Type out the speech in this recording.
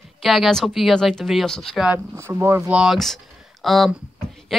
Yeah, guys, hope you guys liked the video. Subscribe for more vlogs. Yeah.